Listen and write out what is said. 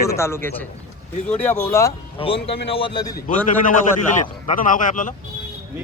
तालुक्याचे. ही जोडी या भाऊला 2 कमी 90ला दिली. 2 कमी 90ला दिलेली आहेत. दादा, नाव काय आपल्याला?